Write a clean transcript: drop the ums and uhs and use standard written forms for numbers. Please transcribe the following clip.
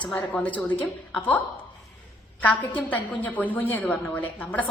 അച്ഛന്മാരൊക്കെ വന്ന് ചോദിക്കും. അപ്പോ കാക്കയ്ക്കും തൻകുഞ്ഞ് പൊൻകുഞ്ഞ് എന്ന് പറഞ്ഞ പോലെ നമ്മുടെ